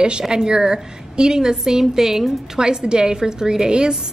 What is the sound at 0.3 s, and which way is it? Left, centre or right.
A woman's voice, centre.